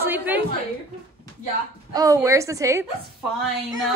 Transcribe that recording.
Sleeping? Yeah. Oh, where's the tape? That's fine.